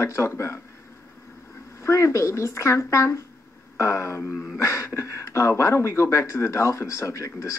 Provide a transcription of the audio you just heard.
Like to talk about? Where do babies come from? Why don't we go back to the dolphin subject and discuss?